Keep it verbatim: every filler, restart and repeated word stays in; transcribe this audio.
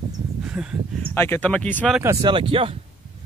Aqui, estamos aqui em cima da cancela aqui, ó.